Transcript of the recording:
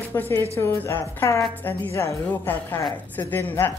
Potatoes, I have carrots, and these are local carrots, so they're not